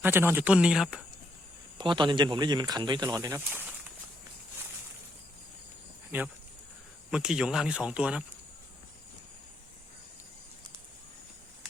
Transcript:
น่าจะนอนอยู่ต้นนี้ครับ เพราะว่าตอนเย็นๆผมได้ยินมันขันตัวนี้ตลอดเลยนะครับ เนี่ยครับ เมื่อกี้อยู่ข้างล่างนี่สองตัวนะครับ